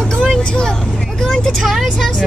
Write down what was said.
We're going to Tyler's house.